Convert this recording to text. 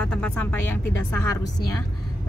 Tempat sampah yang tidak seharusnya.